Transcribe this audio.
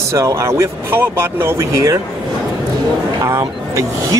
So we have a power button over here, a